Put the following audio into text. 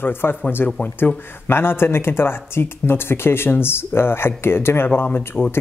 5.0.2، معناته انك انت راح تجيك notifications حق جميع البرامج.